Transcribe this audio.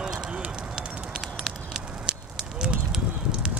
Was good. It was good.